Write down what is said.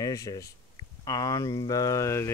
This is unbelievable.